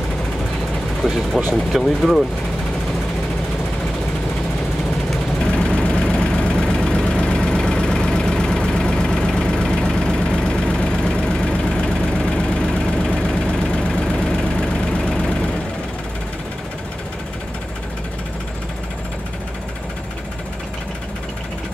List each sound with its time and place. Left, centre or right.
1.0 s speech: centre
5.5 s vehicle: left
15.0 s vehicle: centre